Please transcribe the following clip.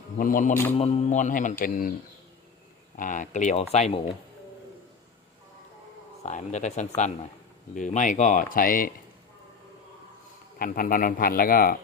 ม้วนม้วนม้วนม้วนม้วนม้วนให้มันเป็น เกลียวไส้หมู สายมันจะได้สั้นๆหน่อยหรือไม่ก็ใช้ พันพันพันพันพันแล้วก็